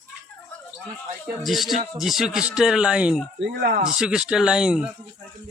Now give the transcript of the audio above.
যিশু খ্রিস্টের লাইন, যিশু খ্রিস্টের লাইন।